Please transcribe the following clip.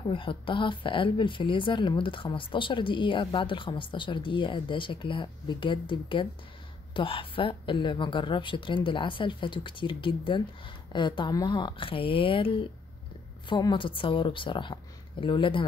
ويحطها في قلب الفريزر لمدة 15 دقيقة. بعد ال 15 دقيقة ده شكلها بجد بجد تحفة. اللي ما جربش ترند العسل فاتوا كتير جدا. طعمها خيال فوق ما تتصوروا بصراحة. اللي ولادها.